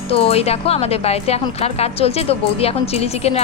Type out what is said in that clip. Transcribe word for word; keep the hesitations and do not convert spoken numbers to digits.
তো এই দেখো, আমাদের বাড়িতে এখন খাওয়ার কাজ চলছে। তো বৌদি এখন চিলি চিকেন।